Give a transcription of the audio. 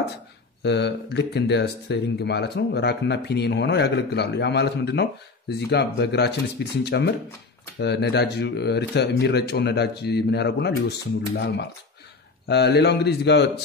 ልክ እንደ steering ማለት ነው። Rack ና pinion ሆነው ያገለግላሉ። ያ ማለት ምንድን ነው? እዚህ ጋር በእግራችን speed ስንጨምር ነዳጅ የሚረጨውን ነዳጅ ምን ያደርጉናል? ይወስኑልናል ማለት ነው። ሌላው እንግዲህ እዚህ ጋር